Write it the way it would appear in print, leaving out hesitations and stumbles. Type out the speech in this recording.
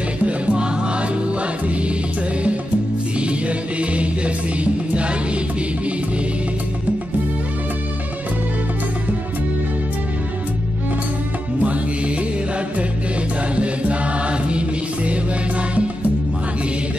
මහරු අතීතය සිය තේජසින් යලි පිබිදේ. මගේ රටට දළදා හිමි සෙවණයි මගේ.